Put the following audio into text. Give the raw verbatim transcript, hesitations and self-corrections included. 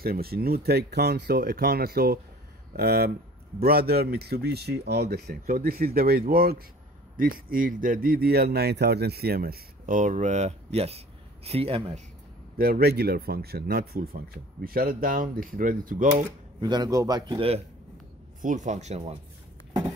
Same machine. NewTek, Consew, Econosew, um, Brother, Mitsubishi, all the same. So this is the way it works. This is the D D L nine thousand C M S, or uh, yes, C M S, the regular function, not full function. We shut it down. This is ready to go. We're gonna go back to the full function one.